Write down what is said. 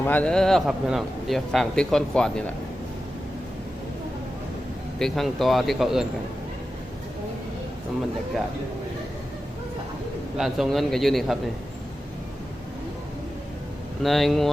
มาเด้อครับพี่น้องเดี๋ยวข้างตึกคอนคอร์ดนี่แหละ ตึกข้างตอที่เขาเอื้อนกัน บรรยากาศ ร้านส่งเงินก็อยู่นี่ครับนี่ นายงัว